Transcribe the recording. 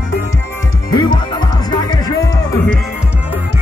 E bota pra lascar que é jogo, filho.